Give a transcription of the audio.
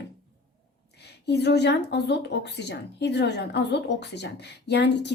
Hidrojen, azot, oksijen. Hidrojen, azot, oksijen. Yani iki